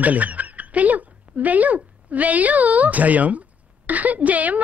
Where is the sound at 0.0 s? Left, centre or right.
Right.